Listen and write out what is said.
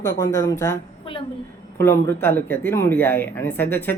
कोणता तुमचा? फुलंब्री. फुलंब्री तालुक्यातील मुलगी आहे आणि सध्या.